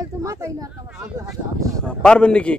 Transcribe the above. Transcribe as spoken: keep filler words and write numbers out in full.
পারবেন নাকি?